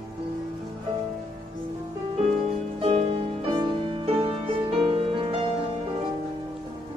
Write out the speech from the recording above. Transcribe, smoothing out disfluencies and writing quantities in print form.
(no speech)